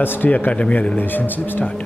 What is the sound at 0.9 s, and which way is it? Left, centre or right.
Speech, left.